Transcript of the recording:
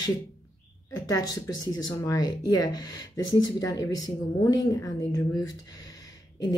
Attach the prosthesis on my ear. This needs to be done every single morning and then removed in the